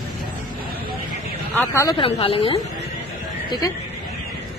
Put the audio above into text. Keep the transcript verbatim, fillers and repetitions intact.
आप खा लो फिर हम खा लेंगे, ठीक है।